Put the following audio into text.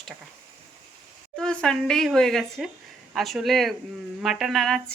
টাকা। তো সানডেই হয়ে গেছে। আসলে মাটন আনার।